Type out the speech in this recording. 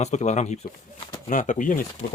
На 100 кг гіпсу. На таку ємність.